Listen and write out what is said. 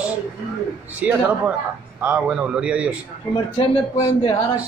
Sí, acá lo ponemos. Ah, bueno, gloria a Dios. Su merced me pueden dejar aquí.